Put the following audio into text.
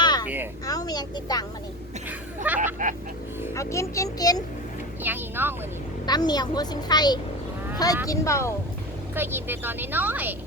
โอเค เอามียังติดดังมานี่ เอากินกินกิน อิหยังอีกเนอกมือนี่ ตำเมียงหัวสิงไข่เคยกินบ่ เคยกินแต่ตอนน้อย